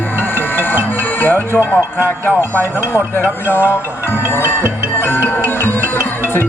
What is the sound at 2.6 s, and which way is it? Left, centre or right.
Music, left.